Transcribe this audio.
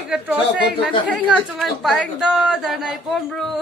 Ka tro se nan khenga chungan paeng do, darnai pom ru.